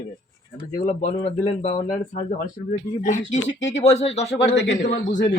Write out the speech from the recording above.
আপনি যেগুলো বর্ণনা দিলেন বা অন্যান্য সাহায্য হলস্টেইন কি কি বৈশিষ্ট্য কি কি বৈশিষ্ট্য দর্শক ভাই দেখে নেবে। বুঝে।